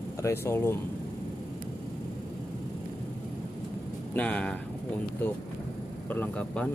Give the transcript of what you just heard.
Resolume. Nah, untuk perlengkapan